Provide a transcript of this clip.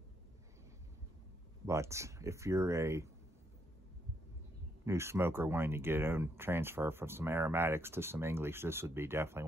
But if you're a new smoker wanting to get own transfer from some aromatics to some English, this would be definitely